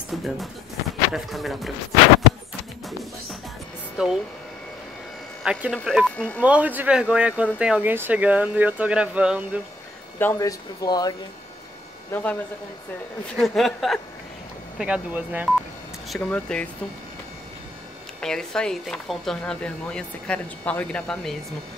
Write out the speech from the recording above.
Estudando pra ficar melhor pra vocês. Beijos. Estou aqui no... Eu morro de vergonha quando tem alguém chegando e eu tô gravando. Dá um beijo pro vlog. Não vai mais acontecer. Vou pegar duas, né? Chegou meu texto. É isso aí, tem que contornar a vergonha, ser cara de pau e gravar mesmo.